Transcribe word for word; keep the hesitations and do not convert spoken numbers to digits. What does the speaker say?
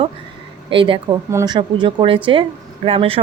এই দেখো মনসা পুজো করেছে গ্রামে সব।